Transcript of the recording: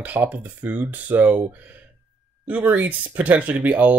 Top of the food, so Uber Eats potentially could be a